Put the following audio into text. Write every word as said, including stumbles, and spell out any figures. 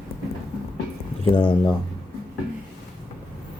이렇게 나왔나?